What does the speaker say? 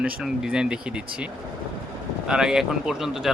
Design দেখিয়ে দিচ্ছি। তার আগে এখন পর্যন্ত যারা